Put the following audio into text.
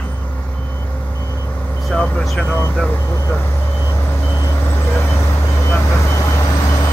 Saobraćaj na ovom delu puta je napred.